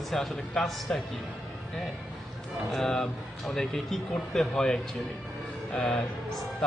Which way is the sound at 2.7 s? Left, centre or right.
Centre.